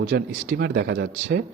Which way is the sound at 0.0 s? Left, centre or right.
Right.